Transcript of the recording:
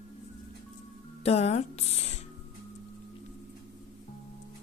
4.